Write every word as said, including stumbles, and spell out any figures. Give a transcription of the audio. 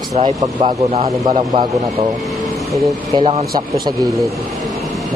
Extra ay pag bago na, halimbawa bago na to, eh, kailangan sakto sa gilid.